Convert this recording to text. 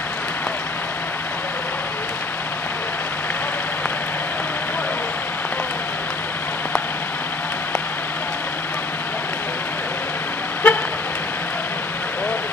(no speech)